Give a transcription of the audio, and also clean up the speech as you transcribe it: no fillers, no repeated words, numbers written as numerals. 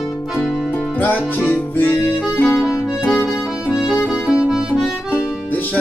Pra te ver. Deixa.